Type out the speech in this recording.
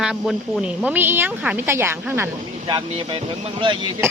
บนภูนี่บ่มีอีหยังค่ะมีแต่อย่างข้างนั้น มีจากนี้ไปถึงเมืองเลย